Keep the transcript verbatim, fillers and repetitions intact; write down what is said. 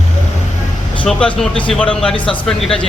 Show cause notice ఇవ్వడం కానీ suspend గిట్ట.